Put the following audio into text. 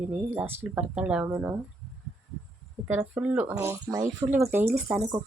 ಲಾಸ್ಟಲ್ಲಿ ಬರ್ತಾಳೆ ಅವಳು. ಈ ಥರ ಫುಲ್ಲು ಮೈ ಫುಲ್ ಇವಾಗ ಡೈಲಿ ಸ್ನಾನಕ್ಕೆ.